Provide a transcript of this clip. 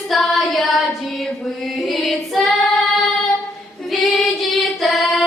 Чистая дівице, відіте.